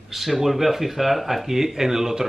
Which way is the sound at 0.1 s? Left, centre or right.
Centre.